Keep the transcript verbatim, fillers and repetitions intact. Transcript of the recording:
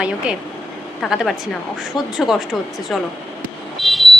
ওকে, তাকাতে পারছি না, অসহ্য কষ্ট হচ্ছে। চলো।